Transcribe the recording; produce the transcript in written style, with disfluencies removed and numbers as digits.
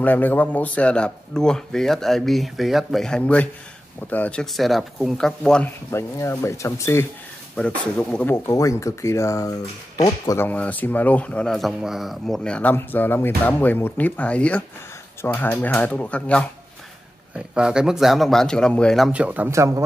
Hôm nay em lên các bác mẫu xe đạp đua VSIB VS720, một chiếc xe đạp khung carbon bánh 700C và được sử dụng một cái bộ cấu hình cực kỳ là tốt của dòng Shimano, đó là dòng 105 giờ 5811 níp 2 đĩa cho 22 tốc độ khác nhau. Đấy, và cái mức giá đang bán chỉ có là 15 triệu 800 các bác.